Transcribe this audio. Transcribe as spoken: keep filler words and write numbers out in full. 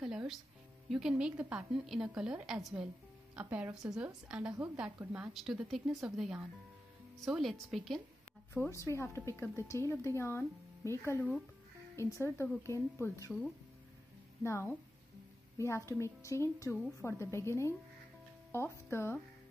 Colors. You can make the pattern in a color as well. A pair of scissors and a hook that could match to the thickness of the yarn. So let's begin. At first we have to pick up the tail of the yarn, make a loop, insert the hook in, pull through. Now we have to make chain two for the beginning of the